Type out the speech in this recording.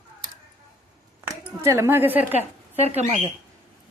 चला मागं सरका, सरका मागं.